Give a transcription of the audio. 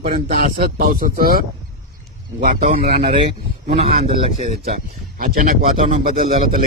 पर्यंत असंच पावसाचं वातावरण राहणार आहे, म्हणून हा अंदाज लक्षात घ्यायचा. अचानक वातावरण बदल झाला तर.